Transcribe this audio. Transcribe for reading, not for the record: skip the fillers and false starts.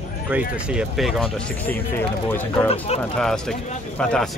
Great to see a big under 16 field, the boys and girls. Fantastic, fantastic.